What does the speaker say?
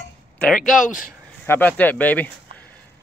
There it goes. How about that, baby?